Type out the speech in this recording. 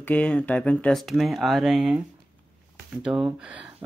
के typing test में आ रहे हैं। तो।